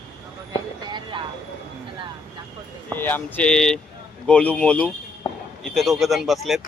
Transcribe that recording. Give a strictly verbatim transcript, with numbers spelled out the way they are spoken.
बघायला तयार राहा. चला, दाखवते. हे आमचे गोलू मोलू इथे दोघ जण बसलेत.